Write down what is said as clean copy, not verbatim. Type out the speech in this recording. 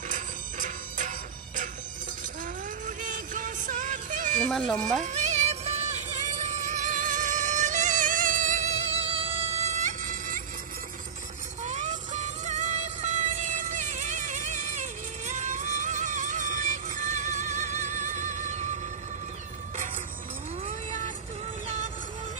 ইমান লম্বা।